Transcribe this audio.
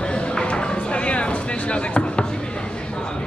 Zostawiłam ci ten środek.